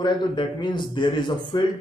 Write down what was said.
रहा है तो that means there is a field.